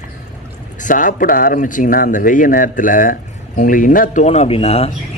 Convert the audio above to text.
சாப்பிட ஆரம்பிச்சிங்கன்னா அந்த வெய்ய நேரத்தில் உங்களுக்கு என்ன தோணும் அப்படின்னா,